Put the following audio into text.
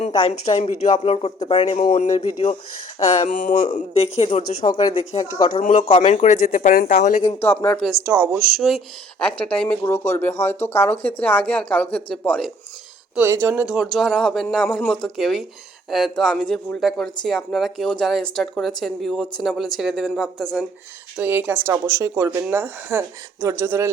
Time to time video upload করতে পারেন এবং অন্যের ভিডিও দেখে ধৈর্য সহকারে দেখে একটা গঠনমূলক কমেন্ট করে যেতে পারেন, তাহলে কিন্তু আপনার পেজটা অবশ্যই একটা টাইমে গ্রো করবে। হয়তো কারো ক্ষেত্রে আগে আর কারো ক্ষেত্রে পরে। তো এই জন্য ধৈর্য হারা হবেন না আমার মতো কেউই। তো আমি যে ভুলটা করছি, আপনারা কেউ যারা স্টার্ট করেছেন ভিউ হচ্ছে না বলে ছেড়ে দেবেন ভাবতেছেন, তো এই কাজটা অবশ্যই করবেন না। ধৈর্য ধরে।